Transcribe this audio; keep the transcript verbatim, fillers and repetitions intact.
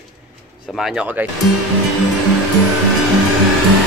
Samahan niyo ako, guys.